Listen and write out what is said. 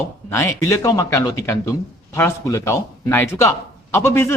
Naik. Bila kau makan roti gandum, paras gula kau naik juga. Apa beza?